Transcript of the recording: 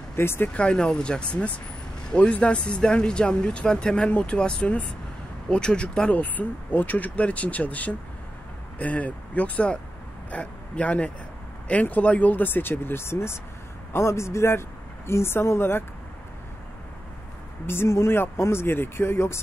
Destek kaynağı olacaksınız. O yüzden sizden ricam, lütfen temel motivasyonunuz o çocuklar olsun. O çocuklar için çalışın. Yoksa yani en kolay yolu da seçebilirsiniz. Ama biz birer insan olarak bizim bunu yapmamız gerekiyor. Yoksa